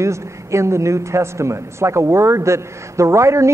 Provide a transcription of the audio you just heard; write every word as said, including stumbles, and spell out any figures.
Used in the New Testament. It's like a word that the writer